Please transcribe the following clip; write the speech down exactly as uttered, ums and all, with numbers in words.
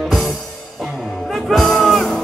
Les clowns.